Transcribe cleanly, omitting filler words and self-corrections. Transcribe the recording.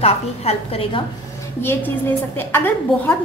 काफ़ी हेल्प करेगा। ये चीज़ ले सकते हैं। अगर बहुत